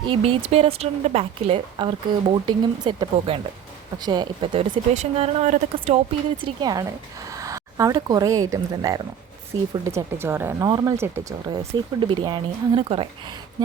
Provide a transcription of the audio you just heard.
ഈ beach bay റെസ്റ്റോറൻറ്റിന്റെ ബാക്കിൽ അവർക്ക് ബോട്ടിങ്ങും സെറ്റപ്പും ഒക്കെ ഉണ്ട്. പക്ഷേ ഇപ്പോഴത്തെ ഒരു സിറ്റുവേഷൻ കാരണം അവരതൊക്കെ സ്റ്റോപ്പ് ചെയ്ത് വെച്ചിരിക്കുകയാണ്. അവിടെ കുറേ ഐറ്റംസ് ഉണ്ടായിരുന്നു. Sea food ചട്ടിച്ചോറ്, normal ചട്ടിച്ചോറ്, sea food biryani, അങ്ങനെ കുറേ.